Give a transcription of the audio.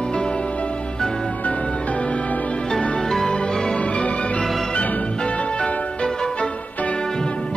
(no speech)